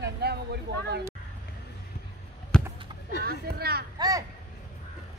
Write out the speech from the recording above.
നമുക്കൊരു.